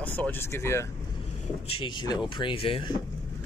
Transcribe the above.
I thought I'd just give you a cheeky little preview.